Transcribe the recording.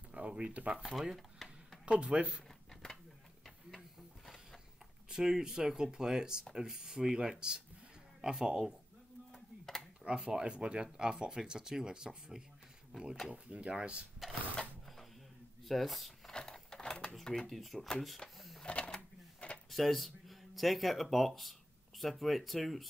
I'll read the back for you. Comes with two circle plates and three legs. I thought things had two legs, not three. I'm not joking, guys. Says, I'll just read the instructions. Says, take out a box, separate two